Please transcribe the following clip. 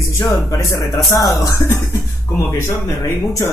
Sé yo, parece retrasado. Como que yo me reí mucho.